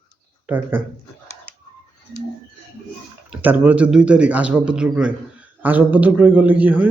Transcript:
টাকা। তারপর হচ্ছে 2 তারিখ আসবাবপত্র ক্রয়। আসবাবপত্র ক্রয় করলে কি হয়?